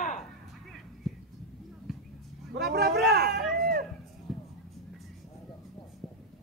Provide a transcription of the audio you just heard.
Bra, bra, bra.